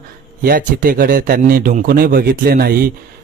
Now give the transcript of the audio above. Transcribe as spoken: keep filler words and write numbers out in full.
या चितेकडे त्यांनी ढुंकूनही बघितले नाही.